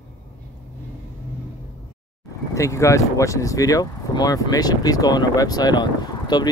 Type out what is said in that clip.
Thank you guys for watching this video. For more information, please go on our website on